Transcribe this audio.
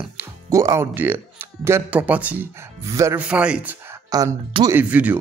Go out there, get property, verify it, and do a video.